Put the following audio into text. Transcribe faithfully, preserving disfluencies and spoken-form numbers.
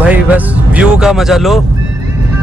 भाई बस व्यू का मजा लो।